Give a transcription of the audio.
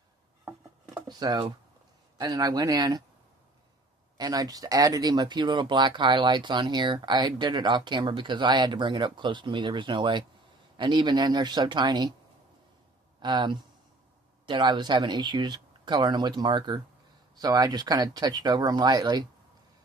So, and then I went in and I just added him a few little black highlights on here. I did it off camera because I had to bring it up close to me. There was no way. And even then, they're so tiny that I was having issues coloring them with the marker. So I just kind of touched over them lightly.